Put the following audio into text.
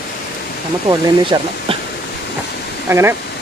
നമുക്ക് ഓൺലൈനിൽ ശരണം. അങ്ങനെ.